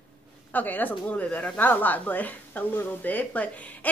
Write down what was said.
Okay, that's a little bit better. Not a lot, but a little bit. But